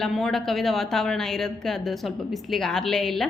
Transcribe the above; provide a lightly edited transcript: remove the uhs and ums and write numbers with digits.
ಮೋಡ ಕವಿದ ವಾತಾವರಣ ಇರೋದಕ್ಕೆ ಅದು ಸ್ವಲ್ಪ ಬಿಸಿಲಿಗೆ ಆರಲೇ ಇಲ್ಲ.